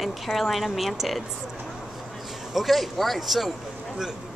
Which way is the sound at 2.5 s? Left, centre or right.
Centre.